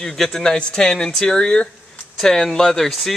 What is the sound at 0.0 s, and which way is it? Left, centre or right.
Speech, centre.